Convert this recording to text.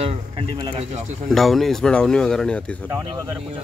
ठंडी में लगाते हो आप। डाउनी, इसमें डाउनी वगैरह नहीं आती सर? डाउनी वगैरह कुछ।